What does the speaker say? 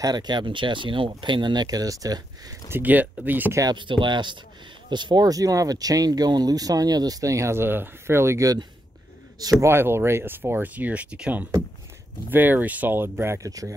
Had a cab and chassis, you know what pain in the neck it is to get these cabs to last. As far as you don't have a chain going loose on you, this thing has a fairly good survival rate as far as years to come. Very solid bracketry.